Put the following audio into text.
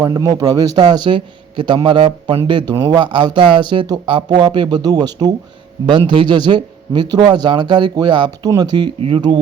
પંડમાં પ્રવેશતા હશે કે તમારા પંડે ધૂણવા આવતા હશે તો આપોઆપ એ બધું વસ્તુ બંધ થઈ જશે. મિત્રો, આ જાણકારી કોઈ આપતું નથી યુટ્યુબ.